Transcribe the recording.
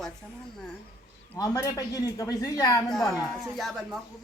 วดสมันนะ อ๋อไม่ได้ไปคลินิกก็ไปซื้อยามันบ่อน ซื้อยาบันหมอกู